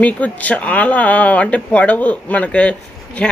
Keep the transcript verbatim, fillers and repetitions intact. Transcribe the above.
మీకు చాలా అంటే పొడవు మనకి.